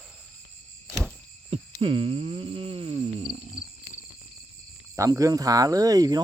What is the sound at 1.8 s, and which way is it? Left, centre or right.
Speech, right.